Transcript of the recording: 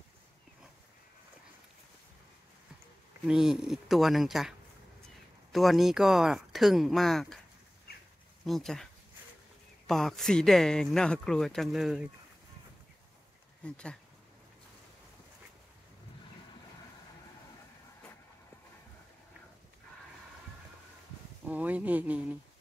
นี่อีกตัวหนึ่งจ้ะ ตัวนี้ก็ทึ่งมาก นี่จ้ะ ปากสีแดงน่ากลัวจังเลย นี่จ้ะ โอ้ย นี่ นี่ นี่